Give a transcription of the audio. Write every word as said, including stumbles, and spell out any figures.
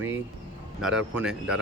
আমি দাদার ফোনে দাদা।